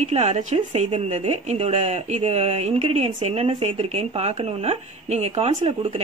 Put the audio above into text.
வீட்டில் அரைச்சி செய்திருந்தது. இது இன்க்ரீடியன்ட்ஸ் என்னென்ன சேர்த்துருக்கேன்னு பார்க்கணுன்னா நீங்கள் கார்ட்ஸில் கொடுக்குற.